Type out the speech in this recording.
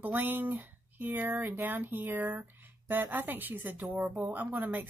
Bling here and down here, but I think she's adorable. I'm going to make